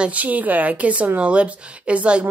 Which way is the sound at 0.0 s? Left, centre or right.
Right.